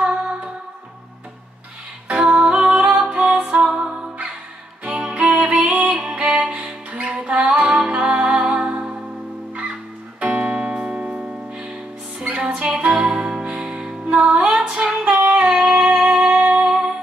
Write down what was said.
거울 앞에서 빙글빙글 돌다가 쓰러지듯 너의 침대에.